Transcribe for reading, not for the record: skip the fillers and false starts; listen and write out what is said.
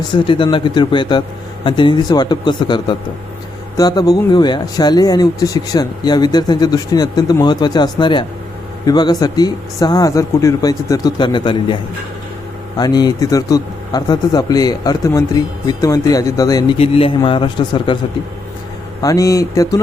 कशासाठी त्यांना किती रुपये येतात आणि त्या निधीचं वाटप कसं करतात. तर आता बघून घेऊया. शालेय आणि उच्च शिक्षण या विद्यार्थ्यांच्या दृष्टीने अत्यंत महत्त्वाच्या असणाऱ्या विभागासाठी 6,000 कोटी रुपयाची तरतूद करण्यात आलेली आहे आणि ती तरतूद अर्थातच आपले अर्थमंत्री, वित्तमंत्री अजितदादा यांनी केलेली आहे महाराष्ट्र सरकारसाठी आणि त्यातून.